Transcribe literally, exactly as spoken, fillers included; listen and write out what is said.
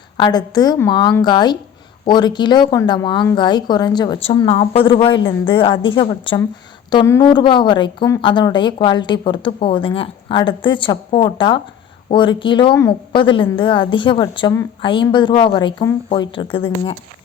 அடுத்து மாங்காய், ஒரு கிலோ கொண்ட மாங்காய் குறைஞ்சபட்சம் நாற்பது ரூபாயிலேருந்து அதிகபட்சம் தொண்ணூறுரூபா வரைக்கும் அதனுடைய குவாலிட்டி பொறுத்து போகுதுங்க. அடுத்து சப்போட்டா ஒரு கிலோ முப்பதுலேருந்து அதிகபட்சம் ஐம்பது ரூபா வரைக்கும் போயிட்டுருக்குதுங்க.